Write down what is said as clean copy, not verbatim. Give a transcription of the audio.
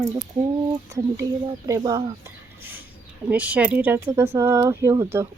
म्हणजे खूप थंडी आहे, बापरे बाप. आणि शरीराचं कसं हे होतं.